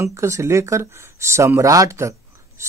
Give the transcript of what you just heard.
से लेकर सम्राट तक।